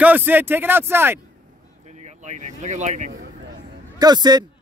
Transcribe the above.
Go, Sid. Take it outside. Then you got Lightning. Look at Lightning. Go, Sid.